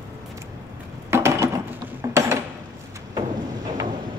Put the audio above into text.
(no speech)